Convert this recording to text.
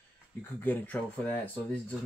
You could get in trouble for that. So this is just